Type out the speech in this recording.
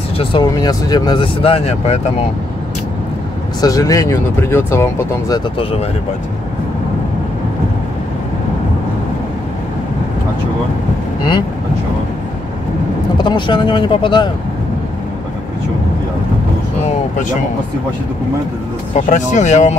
Часов у меня судебное заседание, поэтому, к сожалению, но придется вам потом за это тоже выгребать. А чого? М? А чого? Ну, потому что я на него не попадаю. Ну, так а при чому тут я? Тому що Ну, почему? Я попросив ваші документи для засвідчення Попросил, я вам